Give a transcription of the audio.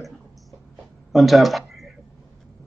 Untap.